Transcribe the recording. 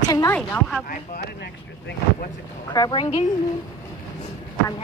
Tonight I'll have I bought an extra thing of what's it called? Crab rangoon. I'm